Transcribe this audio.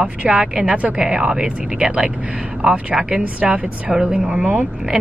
Off track, and that's okay, obviously, to get like off track and stuff. It's totally normal. And